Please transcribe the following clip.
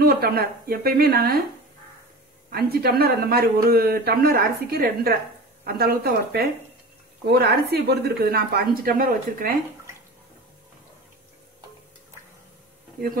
இன்னொரு டம்ளர், எப்பயுமே நான் 5 டம்ளர் அந்த மாதிரி, ஒரு டம்ளர் அரிசிக்கு 2.5 அந்த அளவுக்கு தான் வைப்பேன். ஒவ்வொரு அரிசியை பொறுத்து இருக்குது. நான் இப்போ 5 டம்ளர் வச்சிருக்கிறேன். இது.